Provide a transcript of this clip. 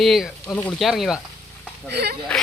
ഒന്ന് കുളിക്കാൻ ഇറങ്ങിയതാ.